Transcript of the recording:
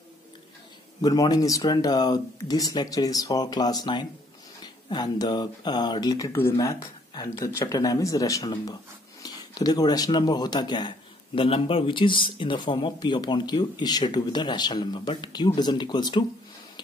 Good morning student, this lecture is for class 9 and related to the math and the chapter name is rational number. तो देखो rational number होता क्या है? The number which is in the form of p upon q is said to be the rational number, but q doesn't equals to